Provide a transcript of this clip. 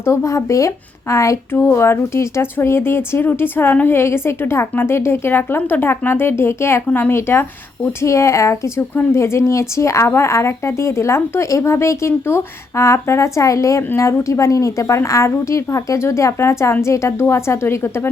আলতোভাবে একটু রুটিটা ছড়িয়ে দিয়েছি। রুটি ছড়ানো হয়ে গেছে, একটু ঢাকনা দিয়ে ঢেকে রাখলাম। তো ঢাকনা দিয়ে ঢেকে এখন আমি এটা উঠিয়ে কিছুক্ষণ ভেজে নিয়েছি, আবার আর একটা দিয়ে দিলাম। তো এভাবেই কিন্তু আপনারা চাইলে রুটি বানিয়ে নিতে পারেন। আর রুটির ফাঁকে যদি আপনারা চান যে এটা দোয়া চা তৈরি করতে পারেন।